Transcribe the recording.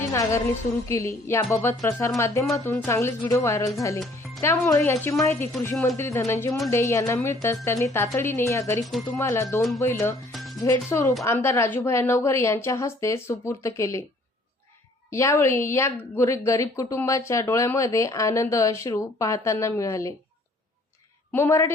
नांगरणी सुरू केली. याबाबत प्रसारमाध्यमातून चांगलेच व्हिडिओ व्हायरल झाले. त्यामुळे याची माहिती कृषीमंत्री धनंजय मुंडे यांना मिळताच त्यांनी तातडीने या गरीब कुटुंबाला दोन बैल भेट स्वरूप आमदार राजूभैया नवघरे यांच्या हस्ते सुपूर्त केले. यावेळी या गरीब कुटुंबाच्या डोळ्यामध्ये आनंद अश्रू पाहताना मिळाले. मराठी.